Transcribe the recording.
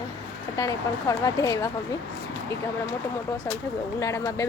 અટાણે પણ ખડ વાઢે આવ્યા અમે કે હમણાં મોટું મોટું અસલ થઈ ગયું. ઉનાળામાં બે.